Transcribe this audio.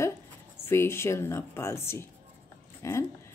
Facial nerve palsy and